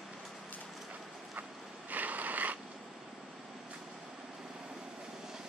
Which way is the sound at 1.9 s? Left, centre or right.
Right.